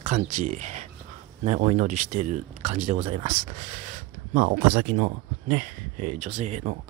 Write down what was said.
完治、ね、お祈りしている感じでございます。まあ、岡崎のね、女性の。